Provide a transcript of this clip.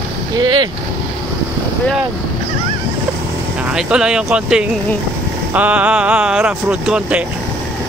Yeah. Ano yan? Ito lang yung konting rough road konti.